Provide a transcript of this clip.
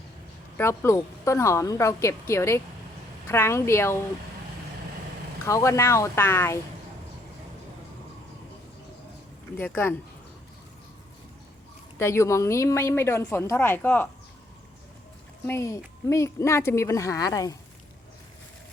เราปลูกต้นหอมเราเก็บเกี่ยวได้ ครั้งเดียว เขาก็เน่าตาย เดี๋ยวก่อน แต่อยู่หมองนี้ไม่โดนฝนเท่าไหร่ก็ ไม่น่าจะมีปัญหาอะไร